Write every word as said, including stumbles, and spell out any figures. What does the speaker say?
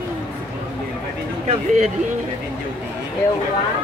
Caveirinha. É o A.